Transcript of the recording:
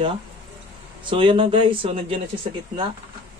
So yan na guys, so nandiyan na siya sa gitna.